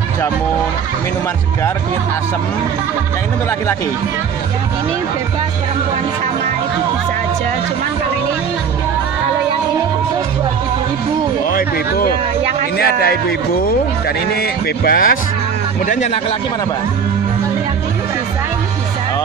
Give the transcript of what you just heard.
Jamu minuman segar kunyit asem. Yang ini untuk laki-laki. Yang ini bebas, perempuan sama itu bisa aja. Cuman kalau yang ini khusus buat ibu-ibu. Oh, ibu-ibu. Ya, yang ini ada ibu-ibu dan ini bebas. Kemudian yang laki-laki mana, Mbak? Kalau yang ini bisa, ini bisa.